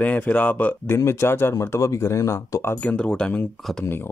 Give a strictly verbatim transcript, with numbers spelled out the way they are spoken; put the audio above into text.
फिर आप दिन में चार चार मरतबा भी करें ना तो आपके अंदर वो टाइमिंग ख़त्म नहीं होगी।